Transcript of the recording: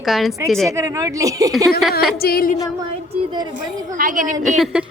ಕಾಣಿಸ್ತಿದೆ. ಪ್ರೇಕ್ಷಕರು ನೋಡ್ಲಿ. ನಮ್ಮ ಅಜ್ಜಿ ಇಲ್ಲಿ, ನಮ್ಮ ಅಜ್ಜಿ ಇದ್ದಾರೆ, ಬನ್ನಿ. ಹಾಗೆ ನಿಮ್ಗೆ.